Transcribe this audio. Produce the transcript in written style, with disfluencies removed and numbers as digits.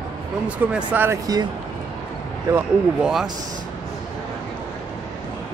Vamos começar aqui pela Hugo Boss.